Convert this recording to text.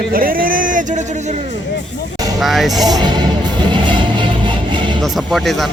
Nice. The support is.